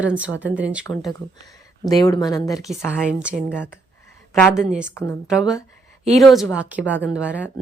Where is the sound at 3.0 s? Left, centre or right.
Centre.